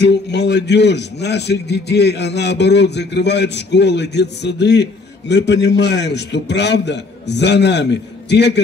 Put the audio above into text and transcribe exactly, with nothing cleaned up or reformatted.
Молодежь, наших детей, а наоборот закрывают школы, детсады, мы понимаем, что правда за нами. Те,